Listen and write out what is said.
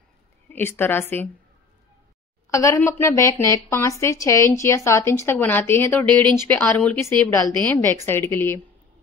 इस तरह से। अगर हम अपना बैक नेक 5 से 6 इंच या 7 इंच तक बनाते हैं तो 1.5 इंच पे आर्महोल की शेप डालते हैं बैक साइड के लिए।